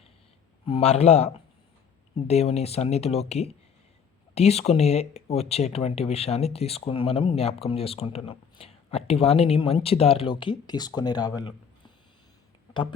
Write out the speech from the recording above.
మరలా దేవుని సన్నిధిలోకి తీసుకుని వచ్చేటువంటి విషయాన్ని మనం జ్ఞాపకం చేసుకుంటున్నాం. అట్టి వానిని మంచి దారిలోకి తీసుకొని రావాలి. తప్పి.